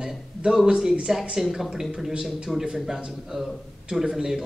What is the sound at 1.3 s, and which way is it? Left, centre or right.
A man's voice, centre.